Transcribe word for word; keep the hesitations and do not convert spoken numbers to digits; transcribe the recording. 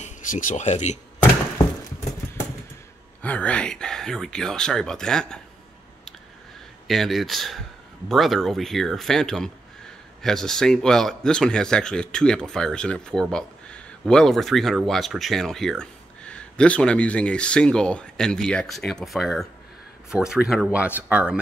This thing's so heavy. All right, there we go. Sorry about that. And its brother over here, Phantom, has the same, well, this one has actually two amplifiers in it for about well over three hundred watts per channel here. This one I'm using a single N V X amplifier for three hundred watts R M